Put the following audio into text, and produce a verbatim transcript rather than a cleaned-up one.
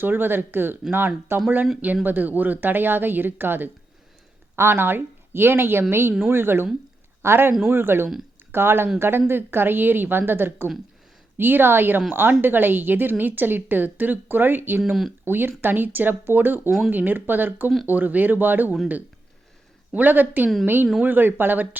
சொல்வதற்கு நான் தமிழன் என்பது ஒரு தடையாக இருக்காது. ஆனால் ஏனைய மெய்ந்நூல்களும் அறநூல்களும் காலங்கடந்து கரையேறி வந்ததற்கும் ஈராயிரம் ஆண்டுகளை எதிர் நீச்சலிட்டு திருக்குறள் இன்னும் உயிர் தனிச் சிறப்போடு ஓங்கி நிற்பதற்கும் ஒரு வேறுபாடு உண்டு. உலகத்தின் மெய்ந்நூல்கள் பலவற்றை.